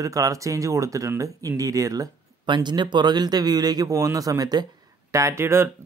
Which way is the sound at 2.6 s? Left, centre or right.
Right.